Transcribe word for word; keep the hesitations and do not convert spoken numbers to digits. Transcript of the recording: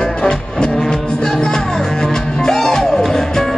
Stefan! Woo!